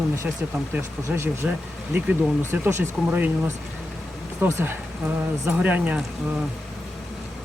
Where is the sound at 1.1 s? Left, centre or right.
Right.